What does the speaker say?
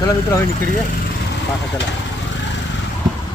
ચલો મિત્રો, હવે નીકળીએ પાછા. ચલો.